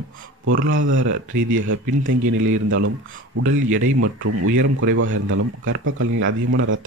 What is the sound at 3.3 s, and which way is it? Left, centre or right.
Speech, right.